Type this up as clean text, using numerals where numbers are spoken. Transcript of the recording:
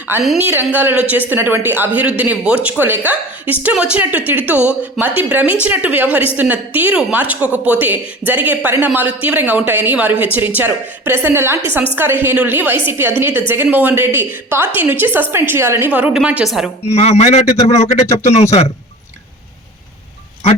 అన్ని రంగాలలో చేస్తున్నటువంటి అభివృద్ధిని ఓర్చుకోలేక ఇష్టం వచ్చినట్టు తిడుతూ మతి భ్రమించినట్టు వ్యవహరిస్తున్న తీరు మార్చుకోకపోతే జరిగే పరిణామాలు తీవ్రంగా ఉంటాయని వారు హెచ్చరించారు. ప్రసన్న లాంటి సంస్కారహీనుల్ని వైసీపీ అధినేత జగన్మోహన్ రెడ్డి పార్టీ నుంచి సస్పెండ్ చేయాలని వారు డిమాండ్ చేశారు. మా మైనార్టీ తరఫున ఒకటే చెప్తున్నాం సార్.